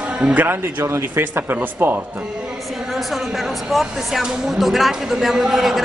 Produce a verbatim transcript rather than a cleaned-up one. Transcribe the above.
Un grande giorno di festa per lo sport. Sì, non solo per lo sport, siamo molto grati, dobbiamo dire.